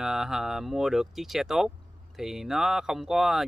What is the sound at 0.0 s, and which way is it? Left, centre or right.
Speech, centre.